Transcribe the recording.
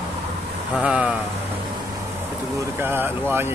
Ha. Kita tunggu dekat luarnya.